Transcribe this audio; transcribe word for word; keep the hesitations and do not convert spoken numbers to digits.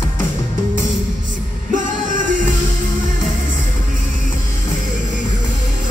Uus.